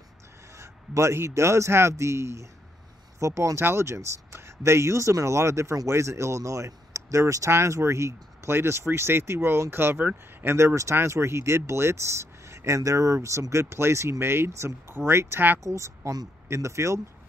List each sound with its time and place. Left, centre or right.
0.6 s a man's voice: right